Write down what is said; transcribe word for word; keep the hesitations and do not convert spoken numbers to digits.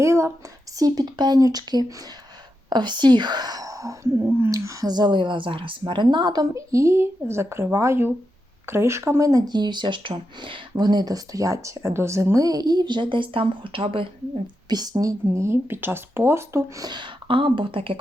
Всі підпенючки, всіх залила зараз маринадом і закриваю кришками. Надіюся, що вони достоять до зими і вже десь там хоча б в пісні дні під час посту, або так як